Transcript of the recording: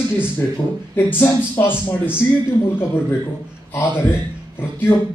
ಬೇಕು, exams pass ಮಾಡಿ CET ಮೂಲಕ ಬರಬೇಕು. ಆದರೆ ಪ್ರತಿಯೊಬ್ಬ.